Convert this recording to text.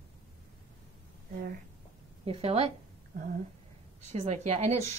There. You feel it? Uh-huh. She's like, yeah, and it's